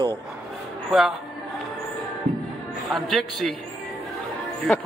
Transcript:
Well, on Dixie, you